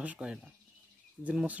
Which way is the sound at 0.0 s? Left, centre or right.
Centre.